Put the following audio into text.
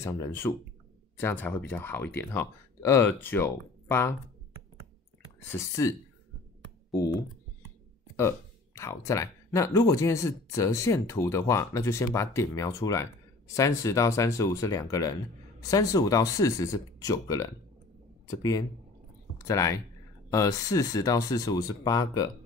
上人数，这样才会比较好一点哈。2、9、8、14、5、2，好，再来。那如果今天是折线图的话，那就先把点描出来。30到35是2个人，35到40是9个人。这边再来，40到45是8个。